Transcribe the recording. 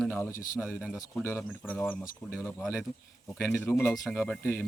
నేను ఆలోచిస్తున్నాను. అదేవిధంగా స్కూల్ డెవలప్మెంట్ కూడా కావాలి. మా స్కూల్ డెవలప్ కాలేదు. ఒక 8 రూములు అవసరం కాబట్టి.